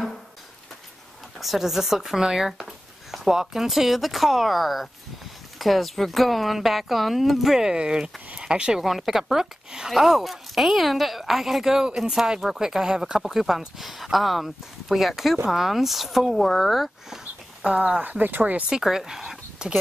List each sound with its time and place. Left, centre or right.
1.4 s speech: centre
8.8 s speech: centre
17.7 s speech: right
18.7 s speech: centre